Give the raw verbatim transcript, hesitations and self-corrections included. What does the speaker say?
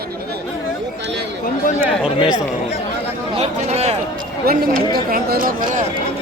ಅವ್ರ ಮೇಯ್ಸ್ತಾನ.